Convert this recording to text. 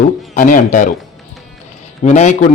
అని అంటారు. వినాయకుడిని.